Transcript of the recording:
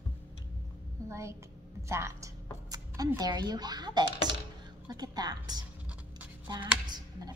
Like that. And there you have it. Look at that. That, I'm gonna